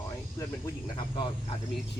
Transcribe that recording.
อย เพื่อนเป็นผู้หญิงนะครับ ก็อาจจะมี